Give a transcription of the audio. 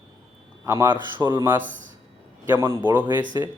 আমার শোল মাছ কেমন বড় হয়েছে।